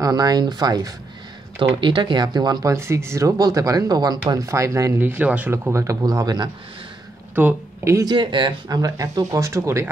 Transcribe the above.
95। তো এটাকে আপনি 1.60 বলতে পারেন বা 1.59 লিখলেও আসলে খুব একটা ভুল হবে না। তো এই যে আমরা এত কষ্ট করে।